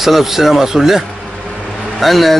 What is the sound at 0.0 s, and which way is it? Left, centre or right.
Speech, centre.